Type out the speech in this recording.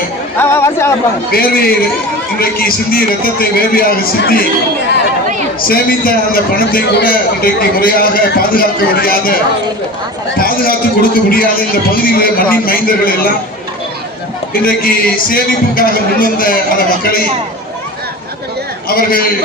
வேர்வையை இன்றைக்கு சிந்தி, ரத்தத்தை வேர்வையாக சிந்தி சேமித்த அந்த பணத்தை கூட இன்றைக்கு முறையாக பாதுகாக்க முடியாத, பாதுகாத்து கொடுக்க முடியாத இந்த பகுதியிலே மண்ணின் மைந்தர்கள் எல்லாம் இன்றைக்கு சேமிப்புக்காக முன்வந்த அந்த மக்களை அவர்கள்.